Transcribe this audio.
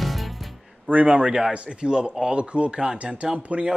Remember guys, if you love all the cool content I'm putting out